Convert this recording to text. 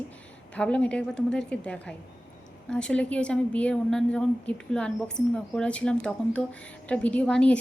ভাবলাম এটা একবার তোমাদেরকে দেখাই। আসলে কী হয়েছে, আমি বিয়ের অন্যান্য যখন গিফটগুলো আনবক্সিং করেছিলাম তখন তো একটা ভিডিও বানিয়েছি।